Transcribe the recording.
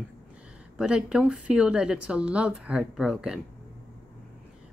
But I don't feel that it's a love heart broken.